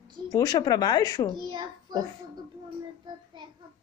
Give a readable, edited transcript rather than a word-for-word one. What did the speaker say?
Puxa pra baixo? Que a força do planeta Terra.